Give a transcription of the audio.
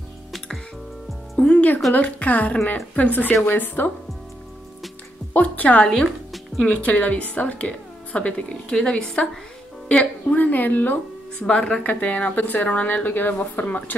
Unghia color carne, penso sia questo. Occhiali, i miei occhiali da vista, perché sapete che gli occhiali da vista, e un anello sbarra catena, penso era un anello che avevo a forma, cioè.